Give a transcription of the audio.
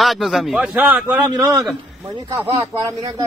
Meus amigos. Pode já, Guaramiranga. Maninho Cavaco, Guaramiranga.